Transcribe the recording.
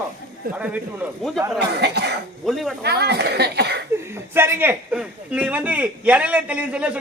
அட வெட்டு மூஞ்ச பாரு. ஒளி வட்டம். சரிங்க, நீ வந்து இடையில தெளிவு சொல்ல.